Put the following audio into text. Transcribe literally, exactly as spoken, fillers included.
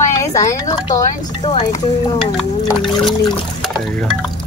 Sáng lúc tối tôi chưa rồi.